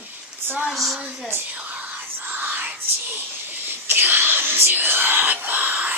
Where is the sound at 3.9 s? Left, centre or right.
Right.